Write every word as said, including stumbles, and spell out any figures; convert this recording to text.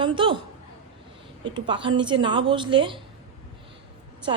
তো একটু পাখার নিচে না বসলে।